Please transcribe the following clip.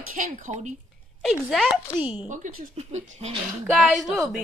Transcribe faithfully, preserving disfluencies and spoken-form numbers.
Ken, Cody. Exactly. Go get your stupid Ken and do butt stuff with Guys, we'll be.